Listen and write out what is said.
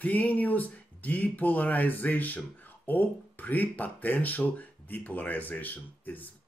Spontaneous depolarization or prepotential depolarization is